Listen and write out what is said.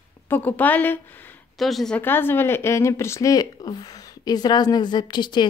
Покупали, тоже заказывали, и они пришли из разных запчастей.